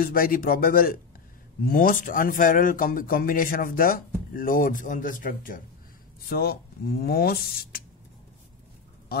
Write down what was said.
By the probable most unfavorable combination of the loads on the structure. So most